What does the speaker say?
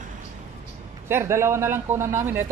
Sir, dalawa na lang kunan namin. Ito.